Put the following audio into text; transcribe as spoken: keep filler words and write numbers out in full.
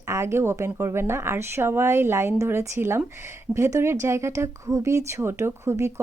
আগে ওপেন করবে না। আর সবাই লাইন ধরেছিলাম। ভেতরের জায়গাটা খুবই ছোট, খুবই।